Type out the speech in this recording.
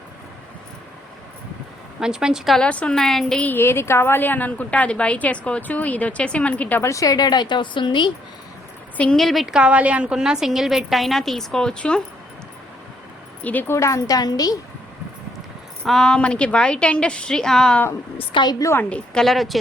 మంచి మంచి కలర్స్ ఉన్నాయండి. ఏది కావాలి అని అనుకుంటే అది బై చేసుకోవచ్చు. ఇది వచ్చేసి మనకి డబల్ షేడెడ్ అయితే వస్తుంది. సింగిల్ బిట్ కావాలి అనుకున్నా సింగిల్ బిట్ అయినా తీసుకోవచ్చు. ఇది కూడా అంతే అండి. మనకి white and sky blue అండి కలర్ వచ్చేసి.